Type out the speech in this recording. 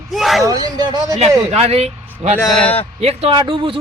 બાવળિયામાં બેઠા છે કે? એટલે તું જાજે વાત કરે. એક તો આ ડૂબું.